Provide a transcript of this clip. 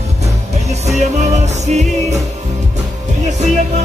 Ella se llamaba así, ella se llamaba.